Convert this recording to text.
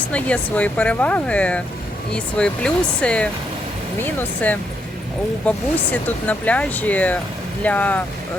Звісно, є свої переваги і свої плюси, мінуси. У бабусі тут на пляжі для